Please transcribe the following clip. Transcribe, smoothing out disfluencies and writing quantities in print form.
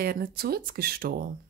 Lernen zuzugestehen.